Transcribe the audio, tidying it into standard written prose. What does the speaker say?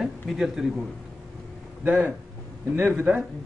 Medial pterygoid. ده ال nerve ده.